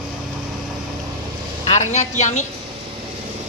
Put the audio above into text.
Arangnya ciamik.